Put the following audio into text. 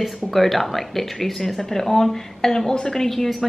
This will go down like literally as soon as I put it on. And then I'm also going to use my